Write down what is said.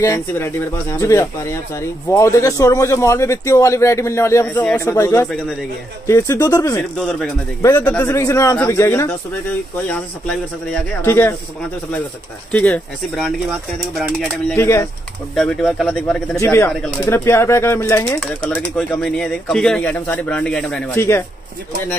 Fancy variety मेरे पास यहाँ पे देख पा रहे हैं आप सारी। वाह देखिए शोरूम में जो मॉल में बिकती है वो वाली वैरायटी मिलने वाली है आपको। 2 रुपए के अंदर देखिए। ठीक है, सिर्फ 2 रुपए में, सिर्फ 2 रुपए के अंदर देखिए। भाई तो 10 रुपए की आराम से बिक जाएगी ना। 10 रुपए की कोई यहाँ से सप्लाई कर सकता है जाके, ठीक है, 5 रुपए सप्लाई कर सकता है। ठीक है, ऐसी ब्रांड की बात करें तो ब्रांड की आइटम मिल जाएगी। ठीक है, हुड्डा ब्यूटी वाला कलर देख पा रहे कितने प्यारे प्यारे कलर, कितने प्यारे प्यारे कलर मिल जाएंगे। कलर की कोई कमी नहीं है। देखिए कंपनी की आइटम सारी ब्रांड की आइटम रहने वाली। ठीक है।